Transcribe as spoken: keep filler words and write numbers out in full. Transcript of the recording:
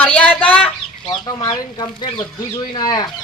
માર્યા હતા. ફોટો મારીને કમ્પ્લીટ બધું જોઈને આયા.